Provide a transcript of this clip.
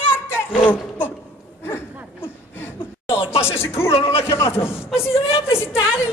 Niente! Ma sei sicuro non l'ha chiamato? Ma si doveva presentare.